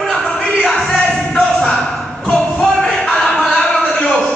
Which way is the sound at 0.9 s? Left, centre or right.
Centre.